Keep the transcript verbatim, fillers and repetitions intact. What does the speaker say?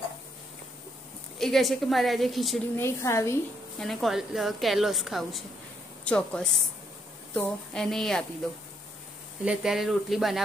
એ કહે છે કે મારે આજે ખીચડી નહીં ખાવી, એને કેલોસ ખાવું છે ચોક્કસ, તો એને એ આપી દઉં. એટલે અત્યારે રોટલી બનાવ.